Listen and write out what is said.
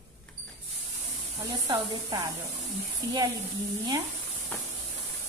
Olha só o detalhe, ó. Enfia a liguinha.